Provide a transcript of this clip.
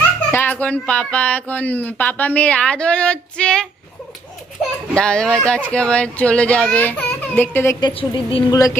তা এখন পাপা মেয়ের আদর হচ্ছে। দাদা ভাই তো আজকে আবার চলে যাবে। দেখতে দেখতে ছুটির দিনগুলো।